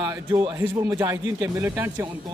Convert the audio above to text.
जो हिज़बुल मुजाहिदीन के मिलिटेंट्स हैं उनको।